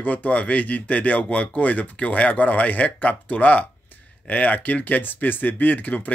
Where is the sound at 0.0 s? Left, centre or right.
Left.